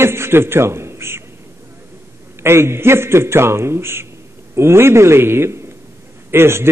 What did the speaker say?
Gift of tongues. A gift of tongues, we believe, is